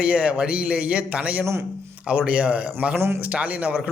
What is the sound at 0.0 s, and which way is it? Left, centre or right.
A man's voice, right.